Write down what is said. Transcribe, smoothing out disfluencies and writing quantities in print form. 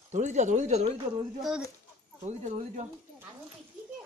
തൊഴുതിട്ടോ തൊഴുതിട്ടോ തൊഴുതിട്ടോ തൊഴുതിട്ടോ തൊഴുതിട്ടോ തൊഴുതിട്ടോ.